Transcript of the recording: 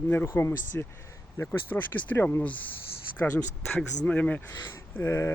Нерухомості. Якось трошки стрьомно, скажімо так, з ними.